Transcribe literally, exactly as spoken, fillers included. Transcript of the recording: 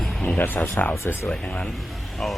นี่ก็สาวๆ สวยๆ ทั้งนั้น โอ้